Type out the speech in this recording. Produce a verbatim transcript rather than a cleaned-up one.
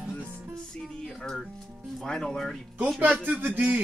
This C D or vinyl already. Go back to the D.